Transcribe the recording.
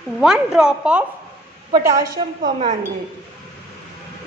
One drop of potassium permanganate.